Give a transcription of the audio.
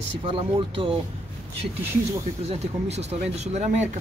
Si parla molto scetticismo che il presidente Commisso sta avendo sull'area Mercat.